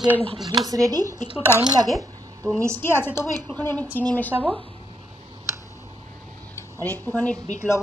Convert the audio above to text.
Juice ready, একটু time লাগে, তো মিষ্টি আছে তবু একটুখানি আমি চিনি মেশাবো আর একটুখানি বিট লবণ।